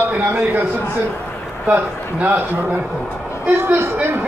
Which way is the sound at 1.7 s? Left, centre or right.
Right.